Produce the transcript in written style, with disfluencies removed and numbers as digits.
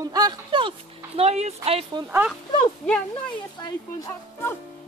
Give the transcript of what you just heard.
8 Plus. Neues iPhone 8 Plus. Ja, neues iPhone 8 Plus.